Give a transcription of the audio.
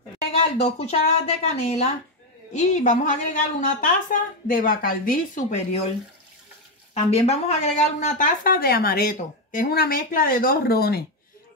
Agregar 2 cucharadas de canela y vamos a agregar una taza de Bacardí superior. También vamos a agregar una taza de amaretto, que es una mezcla de 2 rones.